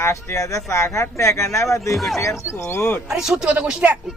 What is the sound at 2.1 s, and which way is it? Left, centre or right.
Speech, left.